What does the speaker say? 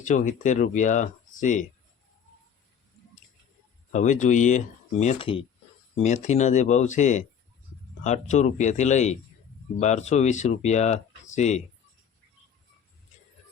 170 રૂપિયા છે. હવે જોઈએ મેથી. મેથીના જે ભાવ છે 800 રૂપિયાથી લઈ 1220 રૂપિયા છે.